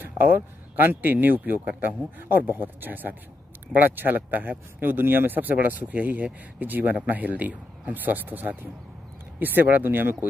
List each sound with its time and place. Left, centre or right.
0.0 s speech: right